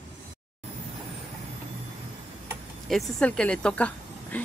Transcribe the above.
Ese es el que le toca.